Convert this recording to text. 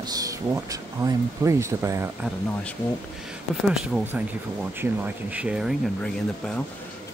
That's what I'm pleased about. Had a nice walk. But first of all, thank you for watching, liking, sharing and ringing the bell.